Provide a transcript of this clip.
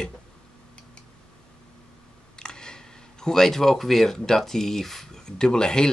Hoe weten we ook weer dat die dubbele helix